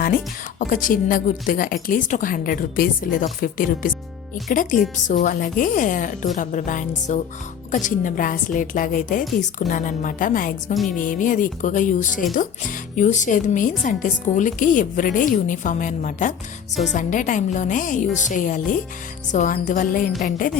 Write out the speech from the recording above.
అని ఒక చిన్న గుర్తుగా అట్లీస్ట్ ఒక 100 రూపీస్ లేదా ఒక 50 రూపీస్. ఇక్కడ క్లిప్స్ అలాగే 2 రబ్బర్ బ్యాండ్స్, ఒక చిన్న బ్రాస్లెట్ లాగా అయితే తీసుకున్నాను అనమాట. మ్యాక్సిమం ఇవేవి అది ఎక్కువగా యూజ్ చేయదు మీన్స్ అంటే స్కూల్కి ఎవ్రీడే యూనిఫామే అనమాట. సో సండే టైంలోనే యూజ్ చేయాలి. సో అందువల్ల ఏంటంటే